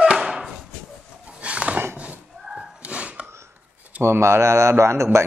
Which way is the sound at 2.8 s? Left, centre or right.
Right.